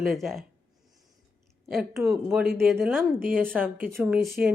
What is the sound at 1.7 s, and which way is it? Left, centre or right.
A woman's voice, centre.